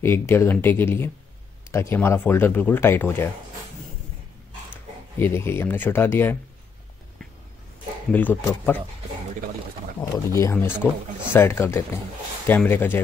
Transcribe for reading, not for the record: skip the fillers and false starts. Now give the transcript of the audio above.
1-1.5 घंटे के लिए, ताकि हमारा फोल्डर बिल्कुल टाइट हो जाए। ये देखिए, ये हमने छुटा दिया है बिल्कुल प्रॉपर, और ये हम इसको सेट कर देते हैं कैमरे का जैक।